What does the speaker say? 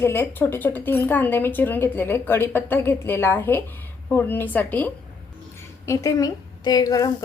छोटे छोटे 3 कांदे मी चिरून घेतलेले, कढीपत्ता घेतलेला आहे फोडणीसाठी. इथे मी तेल गरम.